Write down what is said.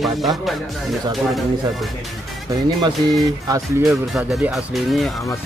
Patah, ini satu dan ini satu. Dan ini masih asli ya pemirsa. Jadi asli ini masih.